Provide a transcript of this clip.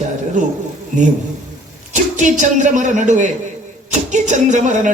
ಆಚಾರ್ಯರು ನೀವು. ಚುಕ್ಕಿ ಚಂದ್ರಮರ ನಡುವೆ, ಚುಕ್ಕಿ ಚಂದ್ರಮರ.